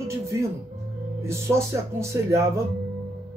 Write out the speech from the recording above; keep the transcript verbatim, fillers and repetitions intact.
Divino e só se aconselhava.